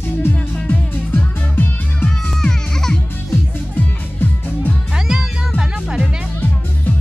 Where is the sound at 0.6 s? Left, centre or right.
Left.